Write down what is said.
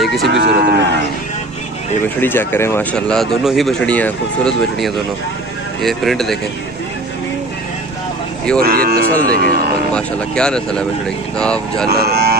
किसी भी सूरत में। ये बछड़ी चेक करें माशाल्लाह, दोनों ही बछड़ियाँ हैं, खूबसूरत बछड़ियाँ दोनों। ये प्रिंट देखें ये, और ये नस्ल देखें आप माशाल्लाह, क्या नस्ल है बछड़े की, नाफ झालर।